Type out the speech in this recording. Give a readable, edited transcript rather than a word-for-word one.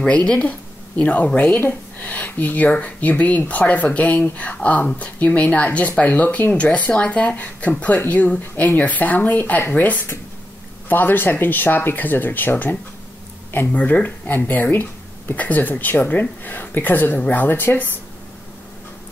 Raided, you know, a raid. You being part of a gang, you may not, just by looking, dressing like that, can put you and your family at risk. Fathers have been shot because of their children and murdered and buried because of their children, because of their relatives.